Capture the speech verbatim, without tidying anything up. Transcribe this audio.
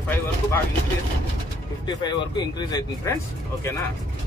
Five వరకు బాగా increase, fifty five వరకు ఇంక్రీజ్ అవుతుంది ఫ్రెండ్స్, ఓకేనా.